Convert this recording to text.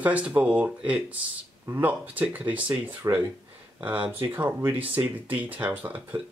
First of all, it's not particularly see-through, so you can't really see the details that I put